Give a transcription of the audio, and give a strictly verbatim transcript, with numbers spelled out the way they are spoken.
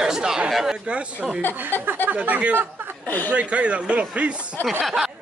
Stop. Gus, I mean, that they gave, it was great cut you that little piece.